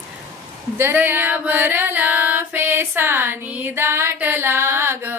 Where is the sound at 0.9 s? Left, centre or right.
Right.